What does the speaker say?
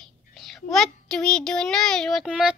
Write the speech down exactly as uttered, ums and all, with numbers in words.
What we do now is what matters.